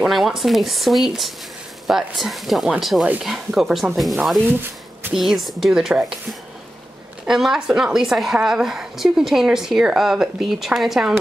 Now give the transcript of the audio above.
When I want something sweet, but don't want to like go for something naughty, these do the trick. And last but not least, I have two containers here of the Chinatown